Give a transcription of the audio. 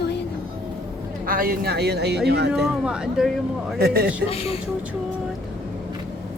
Ah, ayun nga, ayun yung atin. Ayun o, ma-under yung mga orange. Shoot, shoot, shoot, shoot.